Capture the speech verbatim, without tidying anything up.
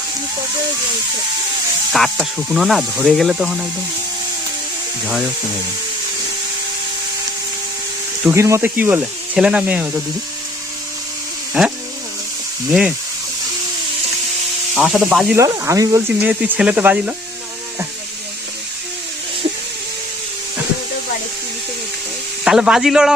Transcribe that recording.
কাঠটা শুকনো না, ধরে গেলে তখন একদম ঝড় হয়ে যাবে। টুকির মতে কি বলে, ছেলে না মেয়ে হতো দিদি? হ্যাঁ, মেয়ে। আমার সাথে বাজি লড়, আমি বলছি মেয়ে, তুই ছেলেতে বাজি লড়। তাহলে বাজি লড়।